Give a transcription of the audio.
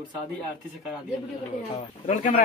शादी आरती से करा दिया। Roll camera.